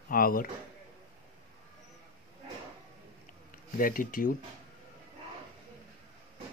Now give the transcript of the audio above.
Our gratitude.